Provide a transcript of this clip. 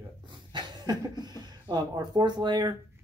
Our fourth layer.